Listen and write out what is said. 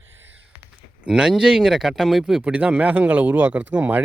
நஞ்சைங்கிற கட்டமைப்பு இப்படி தான் மேகங்களை உருவாக்குறதுக்கும் மழை.